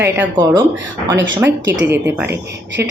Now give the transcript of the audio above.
এটা গরম, অনেক সময় কেটে যেতে পারে। সেটা।